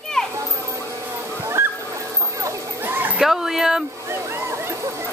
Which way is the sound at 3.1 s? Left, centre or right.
Centre.